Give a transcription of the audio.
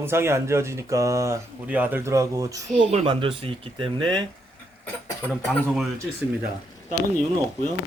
영상이 안 지워지니까 우리 아들들하고 추억을 만들 수 있기 때문에 저는 방송을 찍습니다. 다른 이유는 없고요.